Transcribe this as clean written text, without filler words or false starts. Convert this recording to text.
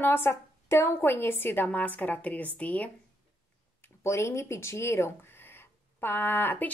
Nossa tão conhecida máscara 3D, porém me pediram